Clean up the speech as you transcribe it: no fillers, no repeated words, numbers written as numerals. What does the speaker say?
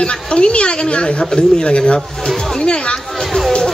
มาตรงนี้มีอะไรกันคะ อะไรครับ อันนี้มีอะไรกันครับ ตรงนี้มีอะไรคะ?